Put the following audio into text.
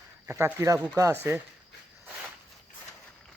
একটা কিরা পোকা আছে।